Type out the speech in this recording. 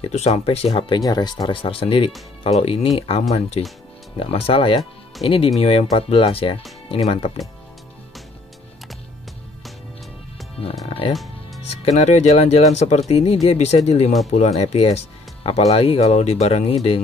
Itu sampai si HP-nya restart-restart sendiri. Kalau ini aman cuy, nggak masalah ya. Ini di MIUI 14 ya. Ini mantap nih. Nah ya, skenario jalan-jalan seperti ini dia bisa di 50-an FPS. Apalagi kalau dibarengi dengan